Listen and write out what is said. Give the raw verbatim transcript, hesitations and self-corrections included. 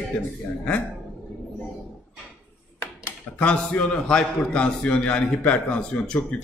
Demek yani. He? Tansiyonu, hipertansiyon yani hipertansiyon çok yüksek.